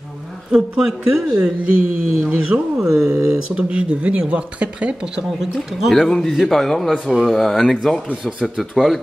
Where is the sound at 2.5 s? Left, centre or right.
Right.